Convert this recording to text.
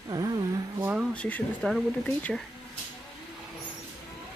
Well, she should have started with the teacher.